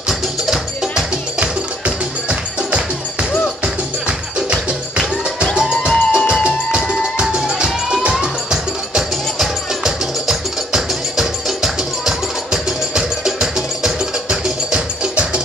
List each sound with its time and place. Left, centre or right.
1.4 s music: right
4.5 s music: right